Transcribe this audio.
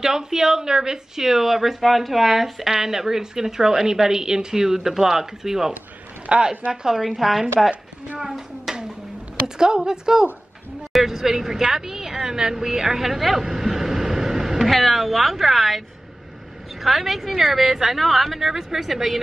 Don't feel nervous to respond to us and that we're just going to throw anybody into the vlog, because we won't. It's not coloring time, but No, I'm let's go, let's go. We're just waiting for Gabby and then we are headed out. We're headed on a long drive, which kind of makes me nervous. I know I'm a nervous person, but you